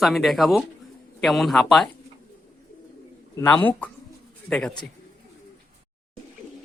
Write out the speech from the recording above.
আমি দেখাবো কেমন হাঁপায়, নামুক দেখাচ্ছি।